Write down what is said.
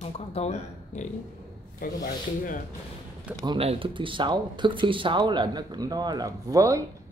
Không có thôi, nghỉ. Coi cái bài thứ hôm nay là thức thứ sáu. Thức thứ sáu là nó là với.